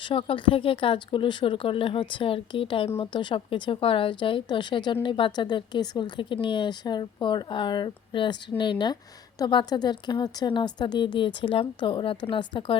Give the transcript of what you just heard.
সকাল থেকে কাজগুলো শুরু করলে হচ্ছে আর কি টাইম মতো সব কিছু করা যায়। তো সেজন্যই বাচ্চাদেরকে স্কুল থেকে নিয়ে আসার পর আর রেস্ট নেই না। তো বাচ্চাদেরকে হচ্ছে নাস্তা দিয়ে দিয়েছিলাম, তো ওরা তো নাস্তা করে।